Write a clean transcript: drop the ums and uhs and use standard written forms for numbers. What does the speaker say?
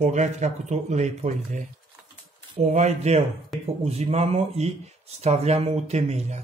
Pogledajte kako to lepo ide. Ovaj deo lepo uzimamo i stavljamo u temeljac.